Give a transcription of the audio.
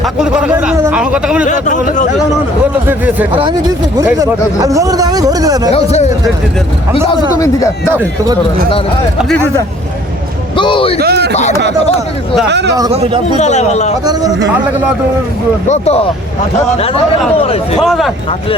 কথা কবি না। আর আমি দিচ্ছি, ঘুরে দিলাম। আমি জোর করে আমি ঘুরে দিলাম। আমি যাও তুমি দিকে যাও। দুই কত?